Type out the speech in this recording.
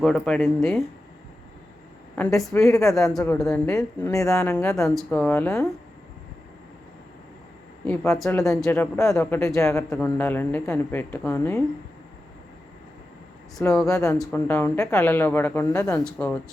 కూడా పడింది. అంటే స్పీడ్గా దంచకూడదండి, నిదానంగా దంచుకోవాలి. ఈ పచ్చళ్ళు దంచేటప్పుడు అదొకటి జాగ్రత్తగా ఉండాలండి, కనిపెట్టుకొని స్లోగా దంచుకుంటూ ఉంటే కళ్ళలో పడకుండా దంచుకోవచ్చు.